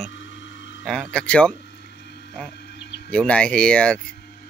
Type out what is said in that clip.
Đó, cắt sớm. Đó. Vụ này thì.